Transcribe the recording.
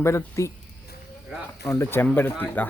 ചെമ്പരത്തി ഉണ്ട്, ചെമ്പരത്തി. ഇതാ.